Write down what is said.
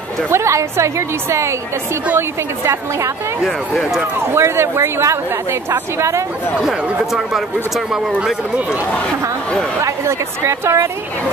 Definitely. So I heard you say the sequel you think is definitely happening? Yeah, definitely. Where are you at with that? They've talked to you about it? Yeah, we've been talking about it. We've been talking about when we're making the movie. Yeah. Like a script already?